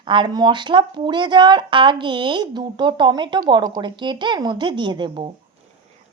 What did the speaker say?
আর মশলা পুড়ে যাওয়ার আগেই দুটো টমেটো বড় করে কেটে এর মধ্যে দিয়ে দেব।